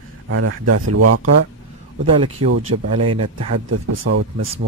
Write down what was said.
عن أحداث الواقع، وذلك يوجب علينا التحدث بصوت مسموع.